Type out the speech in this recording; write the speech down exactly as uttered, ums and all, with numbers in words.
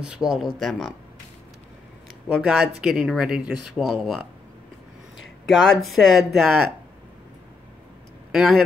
Swallowed them up. Well, God's getting ready to swallow up. God said that, and I have